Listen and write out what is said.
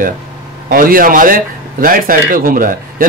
और ये हमारे राइट साइड पे घूम रहा है।